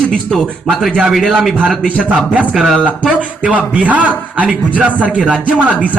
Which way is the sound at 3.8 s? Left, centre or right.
Right.